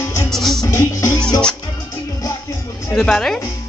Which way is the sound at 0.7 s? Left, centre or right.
Left.